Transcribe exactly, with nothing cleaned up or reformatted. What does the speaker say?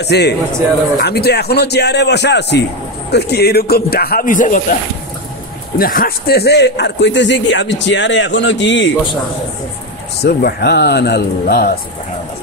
আছে, আমি তো এখনো চেয়ারে বসা আছি। কি এরকম ডাহা মিশা কথা। উনি হাসতেছে আর কইতেছে কি আমি চেয়ারে এখনো কি বসা। সুবহানাল্লাহ, সুবহানাল্লাহ।